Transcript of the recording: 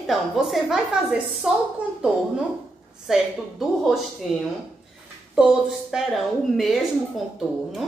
Então, você vai fazer só o contorno, certo? Do rostinho. Todos terão o mesmo contorno.